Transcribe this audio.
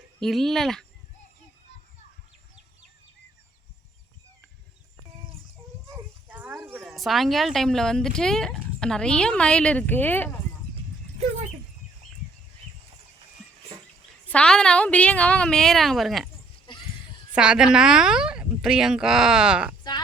இல்லைல்ல. சாயங்கால டைமில் வந்துட்டு நிறைய மயில் இருக்குது. சாதனாவும் பிரியங்காவும் அங்கே மேயிறாங்க பாருங்க. சாதனா, பிரியங்கா.